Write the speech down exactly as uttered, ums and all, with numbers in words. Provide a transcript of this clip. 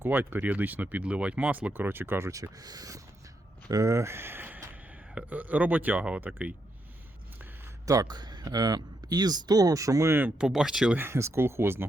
Періодично підливати масло, коротше кажучи. Е, роботяга отакий. Так, е, із того, що ми побачили з колхозного.